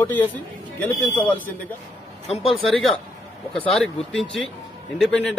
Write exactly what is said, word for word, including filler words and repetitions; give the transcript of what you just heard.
Vote చేసి గెలిపించవలసిందిగా కంపల్సరీగా ఒకసారి గుర్తించి ఇండిపెండెంట్.